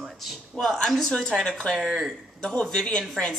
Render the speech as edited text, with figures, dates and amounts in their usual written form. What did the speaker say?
Much. Well, I'm just really tired of Claire, the whole Vivian Francine.